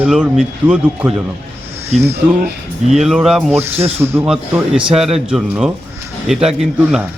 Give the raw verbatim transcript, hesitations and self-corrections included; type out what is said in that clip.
বিএলওর মৃত্যুও দুঃখজনক, কিন্তু বিএলওরা মরছে শুধুমাত্র এসআইআরের জন্য, এটা কিন্তু না।